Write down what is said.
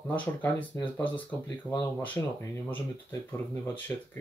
Nasz organizm jest bardzo skomplikowaną maszyną i nie możemy tutaj porównywać się tak.